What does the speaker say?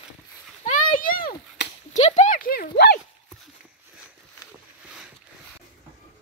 Hey, you! Get back here! Wait!